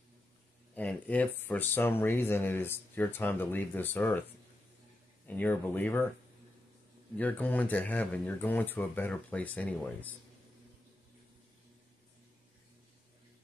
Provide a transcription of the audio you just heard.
And if for some reason it is your time to leave this earth and you're a believer, you're going to heaven. You're going to a better place anyways.